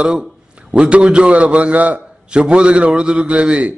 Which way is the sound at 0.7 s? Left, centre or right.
Right.